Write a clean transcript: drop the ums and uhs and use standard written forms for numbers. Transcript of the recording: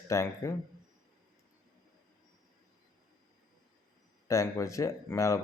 Tank வச்சு மேலே.